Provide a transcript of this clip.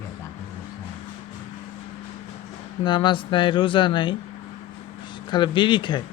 নামাজ নাই, রোজা নাই, খালি বিড়ি খায়।